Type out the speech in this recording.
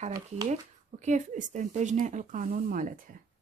الحركية وكيف استنتجنا القانون مالتها.